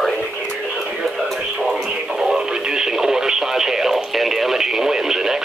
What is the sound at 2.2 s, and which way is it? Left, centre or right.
Radio, centre.